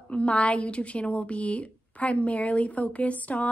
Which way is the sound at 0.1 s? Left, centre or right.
Left.